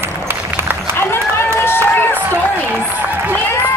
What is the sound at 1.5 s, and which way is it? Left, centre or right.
Run, left.